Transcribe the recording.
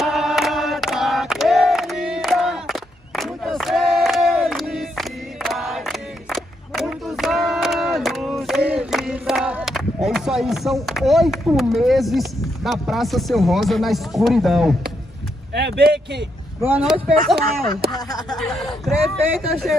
Data querida, muitas felicidades, muitos anos de vida. É isso aí, são 8 meses da Praça Seu Rosa na escuridão. É, Beck. Boa noite, pessoal. Prefeita.